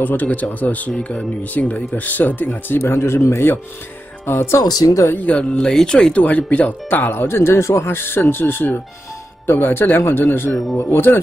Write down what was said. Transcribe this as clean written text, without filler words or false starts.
说这个角色是一个女性的一个设定啊，基本上就是没有。造型的一个累赘度还是比较大了。认真说，它甚至是，对不对？这两款真的是我真的。